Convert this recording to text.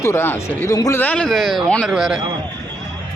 சரி, இது உங்களுதா இல்லை இது ஓனர் வேறு?